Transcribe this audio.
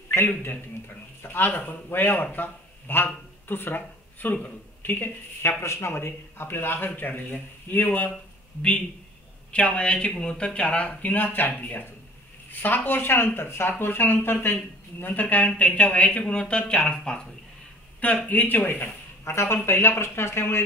Hello विद्यार्थी मित्रांनो, तर आज आपण वयावरचा भाग दुसरा सुरू करू. ठीक आहे, ह्या प्रश्नामध्ये आपल्याला असं विचारलेलं आहे, ए व बी च्या वयाचे गुणोत्तर 3:4 दिले असून 7 वर्षानंतर नंतर काय त्यांच्या वयाचे गुणोत्तर 4:5 होईल, तर ए चे वय काढा. आता आपण पहिला प्रश्न असल्यामुळे.